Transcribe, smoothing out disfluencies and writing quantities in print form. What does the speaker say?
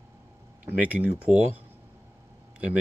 Making you poor and